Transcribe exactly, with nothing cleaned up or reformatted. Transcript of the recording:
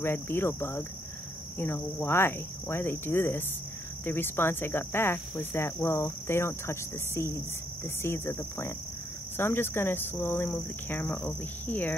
Red beetle bug, you know, why? Why they do this? The response I got back was that, well, they don't touch the seeds, the seeds of the plant. So I'm just gonna slowly move the camera over here.